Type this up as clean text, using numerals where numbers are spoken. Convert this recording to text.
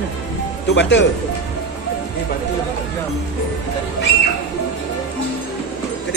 Tu butter. Ni butter.